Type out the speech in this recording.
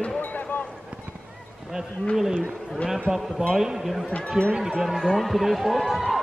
Let's really ramp up the volume, give them some cheering to get them going today, folks.